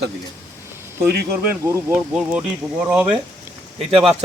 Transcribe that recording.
দিলেন, তৈরি করবেন, গরু বডি বড় হবে। এটা বাচ্চা।